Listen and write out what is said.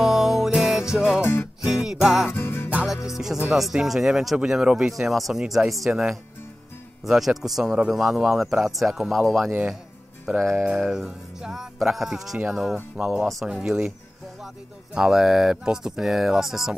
Niečo chýba. Išiel som tam s tým, že neviem, čo budem robiť, nemal som nič zaistené. V začiatku som robil manuálne práce ako malovanie pre prachatých Číňanov, maloval som im vily, ale postupne vlastne som